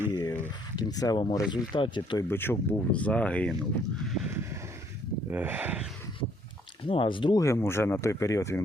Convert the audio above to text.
І в кінцевому результаті той бичок був загинув. Ну, а з другим уже на той період він.